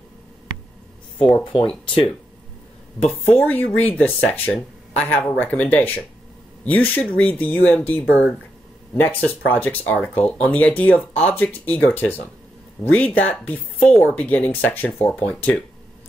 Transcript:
4.2. Before you read this section, I have a recommendation. You should read the UMD Berg Nexus Project's article on the idea of object egotism. Read that before beginning section 4.2.